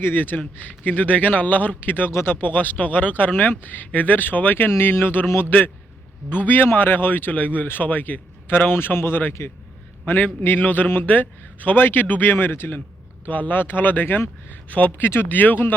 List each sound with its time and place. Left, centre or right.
0.0 s speech: left
4.7 s speech: left
13.2 s speech: left